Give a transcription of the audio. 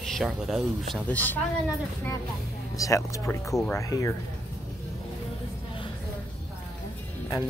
Charlotte O's. Now this hat looks pretty cool right here. And